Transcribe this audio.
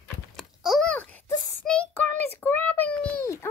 Ugh, the snake arm is grabbing me.